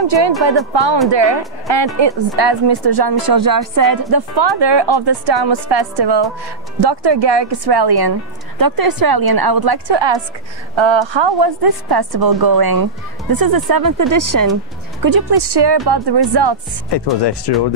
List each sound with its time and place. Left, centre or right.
0.3 s speech: centre
1.1 s a woman's voice: right
16.9 s speech: left